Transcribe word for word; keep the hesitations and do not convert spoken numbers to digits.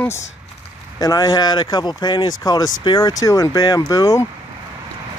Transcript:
And I had a couple paintings called Espiritu and Bamboom.